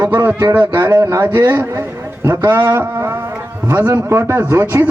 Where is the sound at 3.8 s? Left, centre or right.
Right.